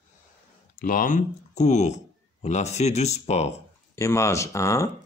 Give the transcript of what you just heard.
L'homme court ولا fait du sport. Image 1.